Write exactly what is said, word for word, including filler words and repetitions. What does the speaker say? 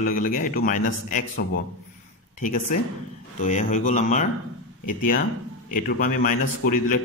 লগে লগে এইটো মাইনাছ এক্স হ'ব, ঠিক আছে? তো এয়া হৈ গ'ল আমাৰ। এতিয়া এইটোৰ পৰা আমি মাইনাছ কৰি দিলে।